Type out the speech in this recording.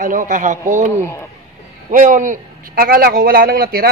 Ano, kahapon. Ngayon, akala ko wala nang natira.